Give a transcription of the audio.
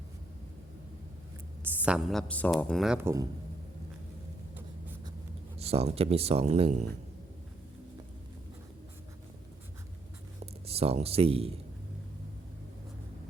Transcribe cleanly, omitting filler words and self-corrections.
สำหรับ2นะครับผม 2 จะมี 2 1 2 4